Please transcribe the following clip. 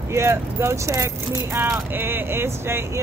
Yep, go check me out at SJM.